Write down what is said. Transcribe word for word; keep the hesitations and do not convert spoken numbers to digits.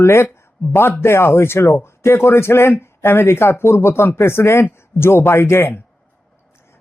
উল্লেখ বাদ দেওয়া হয়েছিল। কে করেছিলেন? আমেরিকার পূর্বতন প্রেসিডেন্ট জো বাইডেন।